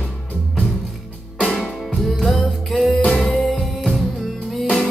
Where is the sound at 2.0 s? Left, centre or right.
Centre.